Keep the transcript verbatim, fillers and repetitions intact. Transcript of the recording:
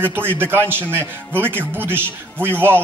Території Диканщини, Великих Будищ воювали.